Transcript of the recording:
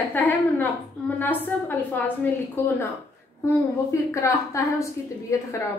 कहता है मुनासिब अल्फाज में लिखो ना। हूँ। वो फिर कराहता है, उसकी तबीयत ख़राब।